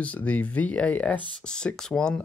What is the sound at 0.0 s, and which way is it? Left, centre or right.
Speech, left.